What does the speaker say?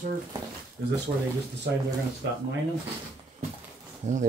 Is this where they just decided they're gonna stop mining? Well, they